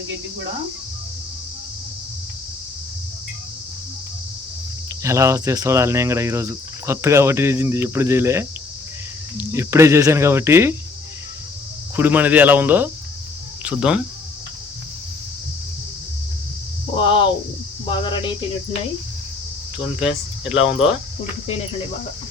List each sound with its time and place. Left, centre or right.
5.0 s speech: centre
11.9 s speech: centre
16.9 s a sound: centre
17.8 s cricket: centre
19.8 s speech: centre